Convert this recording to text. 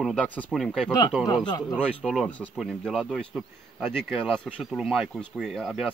Dacă să spunem că ai făcut un roi stolon, să spunem, de la 2 stupi, adică la sfârșitul lui mai, cum spui, abia.